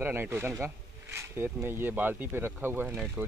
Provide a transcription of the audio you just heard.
Nitrogen का खेत में ये बाल्टी पे रखा हुआ है नाइट्रोजन।